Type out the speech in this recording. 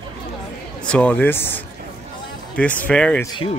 So this fair is huge.